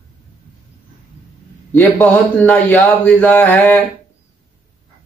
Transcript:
ये बहुत नायाब ग़िज़ा है।